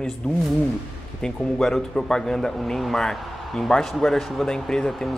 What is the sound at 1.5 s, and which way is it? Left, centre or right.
Speech, centre.